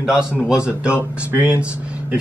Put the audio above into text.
Dawson was a dope experience. If